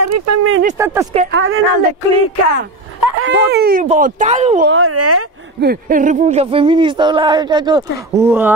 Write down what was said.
Herri feminista eta askearen alde klika. Ei, bota du hor, eh? Errepublika feminista holakako. Ua!